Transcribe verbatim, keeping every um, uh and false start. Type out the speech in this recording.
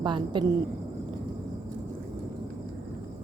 บานเป็น